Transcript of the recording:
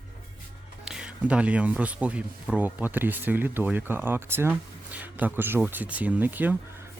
Далі я вам розповім про Патрісію Лідо, яка акція. Також жовті цінники.